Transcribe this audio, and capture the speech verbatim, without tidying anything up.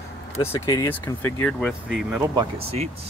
This Acadia is configured with the middle bucket seats.